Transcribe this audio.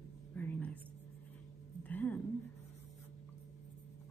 Very nice. Then.